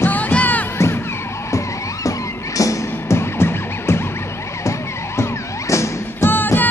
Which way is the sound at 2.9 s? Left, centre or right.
Left.